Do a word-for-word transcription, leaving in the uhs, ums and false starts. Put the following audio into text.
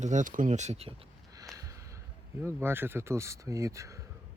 Донецького університету. І от бачите, тут стоїть.